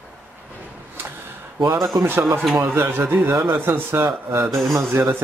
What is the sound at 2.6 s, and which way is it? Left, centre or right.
Speech, right.